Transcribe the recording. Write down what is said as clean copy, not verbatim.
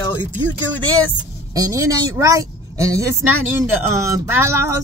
If you do this and it ain't right and it's not in the bylaws.